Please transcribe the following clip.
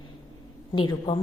Nirupama.